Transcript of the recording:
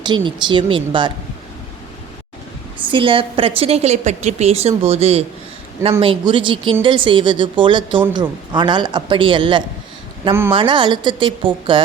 நிச்சயம் என்பார். சில பிரச்சனைகளை பற்றி பேசும்போது நம்மை குருஜி கிண்டல் செய்வது போல தோன்றும். ஆனால் அப்படியல்ல. நம் மன அழுத்தத்தை போக்க.